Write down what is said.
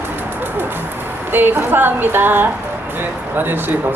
네, 감사합니다. 네, 다니엘 씨.